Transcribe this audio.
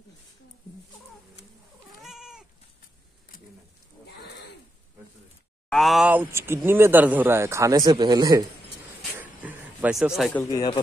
Ouch, kidney में दर्द हो रहा है खाने से पहले। भाई साहब साइकिल के यहाँ पर।